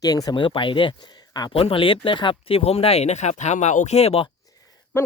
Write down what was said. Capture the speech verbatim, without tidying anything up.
ก่งเสมอไปเด้อ่าผลผลิตนะครับที่ผมได้นะครับถามว่าโอเคบ่ มัน